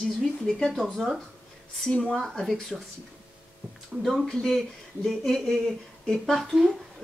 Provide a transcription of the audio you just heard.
18, les 14 autres, 6 mois avec sursis. Donc, et partout,